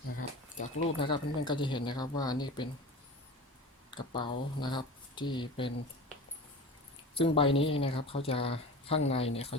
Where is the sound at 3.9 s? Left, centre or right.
Centre.